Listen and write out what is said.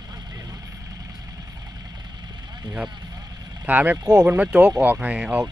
นี่ครับ ถ้าแมคโครเพิ่นมาโจกออกให้ ออก